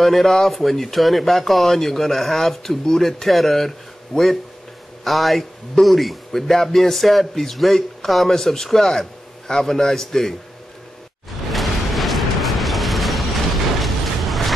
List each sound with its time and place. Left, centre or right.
0.0 s a man's voice: centre
11.5 s a sound: centre
13.7 s vehicle: centre